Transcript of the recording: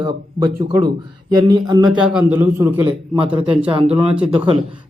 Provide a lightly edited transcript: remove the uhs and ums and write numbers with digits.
बच्चू कडू यांनी अन्नत्याग आंदोलन सुरू केले. मात्र त्यांच्या आंदोलनाची दखल.